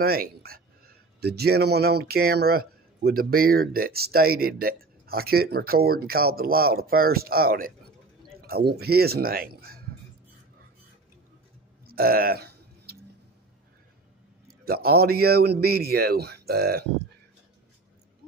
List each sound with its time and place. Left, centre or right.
0.0 s speech: right
11.8 s a sound: right
14.6 s speech: right